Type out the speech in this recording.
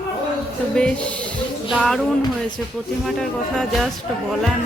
তো বেশ দারুণ হয়েছে প্রতিমাটার কথা জাস্ট বলার।